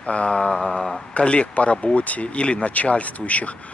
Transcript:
коллег по работе или начальствующих.